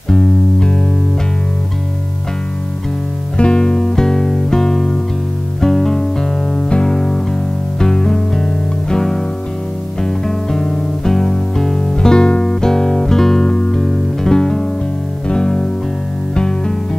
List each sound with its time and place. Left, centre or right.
0.1 s music: centre
3.3 s music: centre